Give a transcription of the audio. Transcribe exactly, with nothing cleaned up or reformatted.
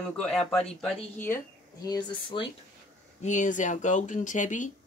We've got our buddy Buddy here. He is asleep. Here's our golden tabby.